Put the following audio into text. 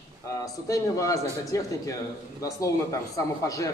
Сутеми ваза — это техники, дословно там самопожертвования.